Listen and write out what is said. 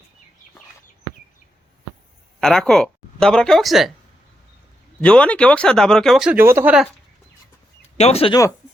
આ રાખો. ધાબરો કેવો છે જોવો ને, કેવો છે ધાબરો, કેવો છે જોવો તો ખરા, કેવો છે જુઓ.